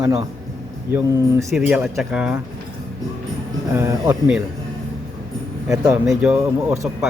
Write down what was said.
Ano, yung cereal at saka oatmeal. Ito, medyo umuusok pa.